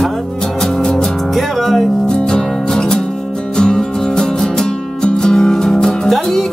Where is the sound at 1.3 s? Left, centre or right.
Centre.